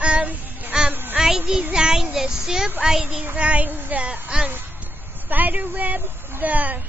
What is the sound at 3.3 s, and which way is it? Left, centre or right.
A woman's voice, right.